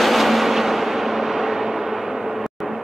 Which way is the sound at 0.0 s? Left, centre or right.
Centre.